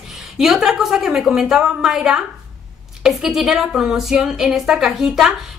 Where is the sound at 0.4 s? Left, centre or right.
Centre.